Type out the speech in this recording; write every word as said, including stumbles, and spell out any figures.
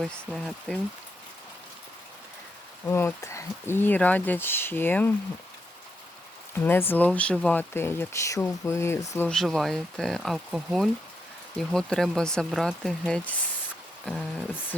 Ось негатив. От. І радять ще не зловживати. Якщо ви зловживаєте алкоголь, його треба забрати геть з, е, з.